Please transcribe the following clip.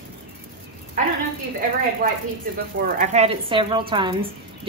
I don't know if you've ever had white pizza before. I've had it several times.